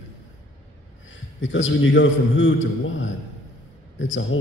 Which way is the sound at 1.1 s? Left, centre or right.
Left.